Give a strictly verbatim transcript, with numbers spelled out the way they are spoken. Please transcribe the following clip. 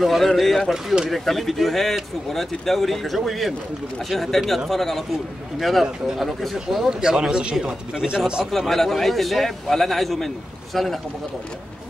A ver en los partidos في directamente, الفيديوهات، في مباريات الدوري، porque yo voy viendo عشان هتاني اتفرج على طول. Y me adapto a lo que es el jugador y a lo que yo quiero. فبالتالي هتأقلم على نوعية اللاعب وعلى اللي أنا عايزه منه. Salen las convocatorias.